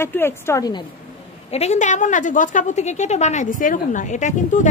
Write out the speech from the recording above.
একটু এক্সট্রাঅর্ডিনারি। এটা কিন্তু এমন না যে গজ কাপড় থেকে কেটে বানাই দিছে, এরকম না। এটা কিন্তু।